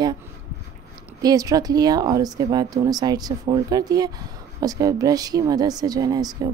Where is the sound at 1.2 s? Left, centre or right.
Centre.